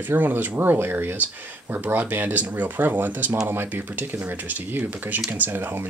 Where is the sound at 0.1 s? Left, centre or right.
Right.